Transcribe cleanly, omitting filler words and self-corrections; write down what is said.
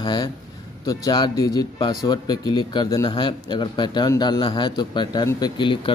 है तो 4 digit password पे क्लिक कर देना है। अगर पैटर्न डालना है तो पैटर्न पे क्लिक कर।